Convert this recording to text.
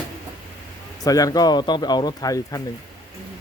สายันก็ต้องไปเอารถไถอีกคันหนึ่ง